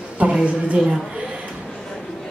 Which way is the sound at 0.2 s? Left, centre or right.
Right.